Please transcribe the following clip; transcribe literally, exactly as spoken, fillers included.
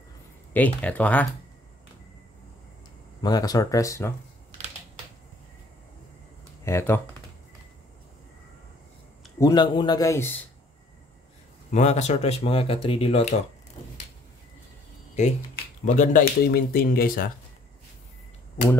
Okay, eto ha. Mga kasortres, no? Eto. Unang-una guys. Mga kasortres, mga ka three D Lotto. Okay? Maganda ito i-maintain guys ha. Una.